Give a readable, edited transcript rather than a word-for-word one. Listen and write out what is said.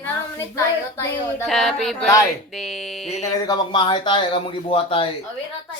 Naroon ni tayo, tayo. Happy Tay. birthday. Di na kasi ka magmahay tay, ka mong gibuhat tay. Awira tayo.